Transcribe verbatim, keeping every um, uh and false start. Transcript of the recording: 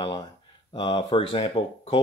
Uh, for example, coal.